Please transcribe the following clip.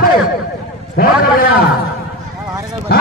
बहुत बढ़िया।